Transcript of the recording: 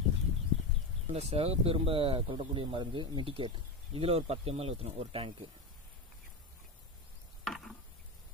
இந்த சிவப்பு எறும்பை கொல்லக்கூடிய மருந்து மிட்டிகேட், இதில் ஒரு 10 ml ஊற்றணும் ஒரு டேங்க்கு.